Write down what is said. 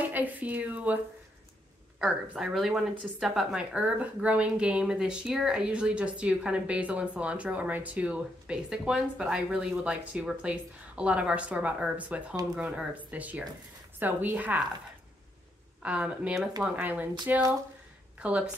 A few herbs. I really wanted to step up my herb growing game this year. I usually just do kind of basil and cilantro are my two basic ones, but I really would like to replace a lot of our store-bought herbs with homegrown herbs this year. So we have Mammoth Long Island Jill, Calypso.